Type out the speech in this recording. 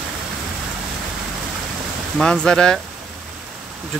Manzara.